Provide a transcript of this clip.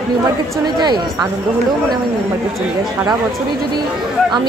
New market চলে যাই, আনন্দ হলেও মনে হয় নিউ মার্কেট চলে যাই। সারা বছরই যদি আমি